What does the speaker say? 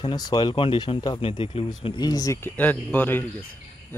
এখানে সয়েল কন্ডিশনটা আপনি দেখলে বুঝবেন, এই যে একবারে। ঠিক আছে।